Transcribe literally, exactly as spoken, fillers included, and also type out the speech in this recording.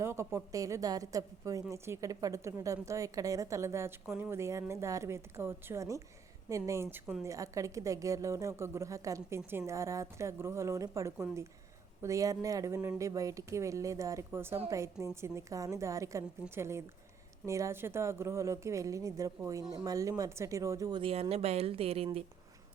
ఒక పొట్టేలు దారి తప్పిపోయింది. చీకటి పడుతుండటంతో ఎక్కడైనా తలదాచుకుని ఉదయాన్నే దారి వెతకవచ్చు అని నిర్ణయించుకుంది. అక్కడికి దగ్గరలోనే ఒక గుహ కనిపించింది. ఆ రాత్రి ఆ గుహలోనే పడుకుంది. ఉదయాన్నే అడవి నుండి బయటికి వెళ్ళే దారి కోసం ప్రయత్నించింది. కానీ దారి కనిపించలేదు. నిరాశతో ఆ గుహలోకి వెళ్ళి నిద్రపోయింది. మళ్ళీ మరుసటి రోజు ఉదయాన్నే బయలుదేరింది.